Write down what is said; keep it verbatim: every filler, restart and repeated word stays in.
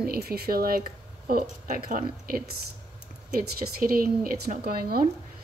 If you feel like, oh, I can't, it's, it's just hitting, it's not going on.